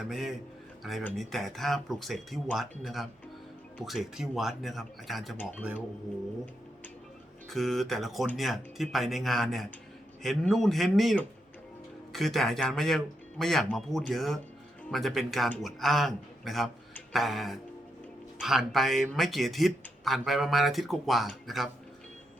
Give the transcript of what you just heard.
ไม่ใช่อะไรแบบนี้แต่ถ้าปลุกเสกที่วัดนะครับ ปลุกเสกที่วัดนะครับ อาจารย์จะบอกเลยว่าโอ้โห คือแต่ละคนเนี่ยที่ไปในงานเนี่ย เห็นนู่นเห็นนี่แบบ คือแต่อาจารย์ไม่อยากมาพูดเยอะ มันจะเป็นการอวดอ้างนะครับ แต่ ผ่านไปไม่กี่อาทิตย์ ผ่านไปประมาณอาทิตย์กว่าๆนะครับ